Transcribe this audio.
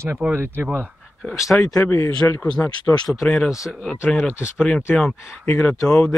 Pobeda i 3 boda. Šta i tebi, Željko, znači to što trenirate s prvim timom, igrate ovde?